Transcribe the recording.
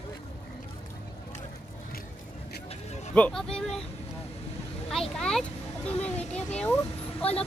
Go. अभी मैं, hi guys, अभी मैं वीडियो पे हूँ और।